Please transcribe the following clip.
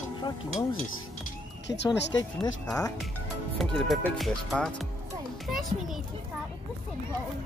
Crikey Moses. Kids won't escape from this part. I think you're a bit big for this part. So first we need to start with the symbol.